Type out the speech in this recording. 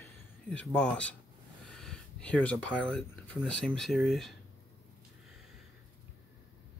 He's a boss. Here's a pilot from the same series.